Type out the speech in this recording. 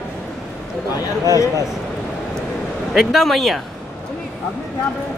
बस बस। एकदम અહીંયા।